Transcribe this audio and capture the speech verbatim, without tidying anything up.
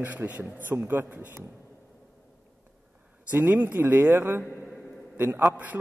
Menschlichen zum Göttlichen. Sie nimmt die Lehre, den Abschluss.